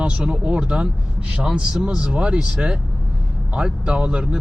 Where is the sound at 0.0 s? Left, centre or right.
Right.